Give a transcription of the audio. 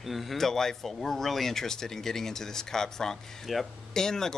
Delightful. We're really interested in getting into this Cab Franc. Yep. In the